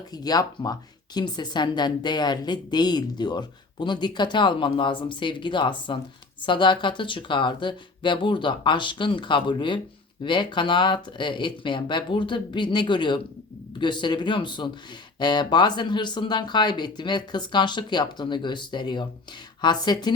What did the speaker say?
Yapma. Kimse senden değerli değil diyor. Bunu dikkate alman lazım sevgili aslan. Sadakati çıkardı ve burada aşkın kabulü ve kanaat etmeyen ve burada bir ne görüyor gösterebiliyor musun? Bazen hırsından kaybetti ve kıskançlık yaptığını gösteriyor. Hasetini.